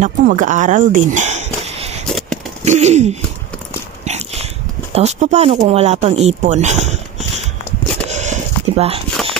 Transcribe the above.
Anak mo mag-aaral din. Tapos paano kung wala pang ipon? Diba?